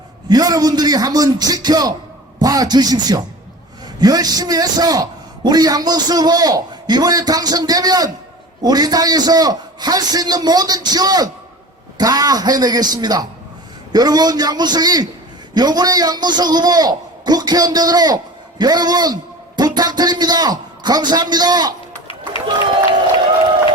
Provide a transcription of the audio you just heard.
여러분들이 한번 지켜봐 주십시오. 열심히 해서 우리 양문석 후보 이번에 당선되면 우리 당에서 할 수 있는 모든 지원 다 해내겠습니다. 여러분, 양문석이 이번에 양문석 후보 국회의원 되도록 여러분 부탁드립니다. 감사합니다.